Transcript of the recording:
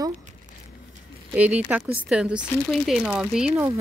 Ele tá custando R$ 59,90.